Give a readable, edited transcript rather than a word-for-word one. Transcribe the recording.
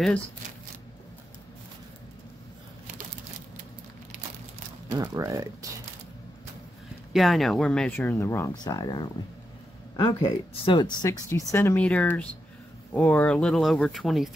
Is. All right. Yeah, I know, we're measuring the wrong side, aren't we? Okay, so it's 60 centimeters or a little over 23.